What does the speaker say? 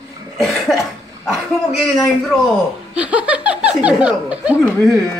아, 먹기 그냥 힘들어. 힘들다고. 포기를 왜 해?